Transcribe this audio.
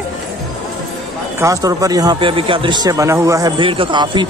खास तौर पर यहाँ पे अभी क्या दृश्य बना हुआ है, भीड़ का काफी।